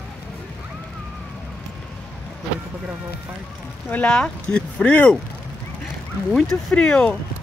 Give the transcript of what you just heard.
Aproveita pra gravar o parque. Olá. Que frio! Muito frio.